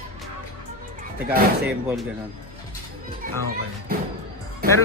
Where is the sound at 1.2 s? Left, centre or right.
Right.